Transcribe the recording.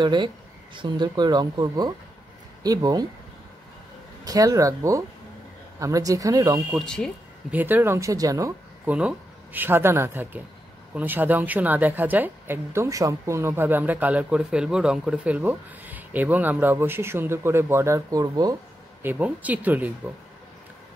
সুন্দর করে রং করব এবং খেয়াল রাখব আমরা যেখানে রং করছি ভেতরের অংশে যেন কোনো সাদা না থাকে, কোনো সাদা অংশ না দেখা যায়। একদম সম্পূর্ণভাবে আমরা কালার করে ফেলবো, রং করে ফেলবো এবং আমরা অবশ্যই সুন্দর করে বর্ডার করব এবং চিত্র লিখব।